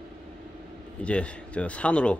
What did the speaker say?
이제 저 산으로.